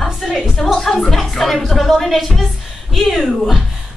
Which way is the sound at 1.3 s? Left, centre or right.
Centre.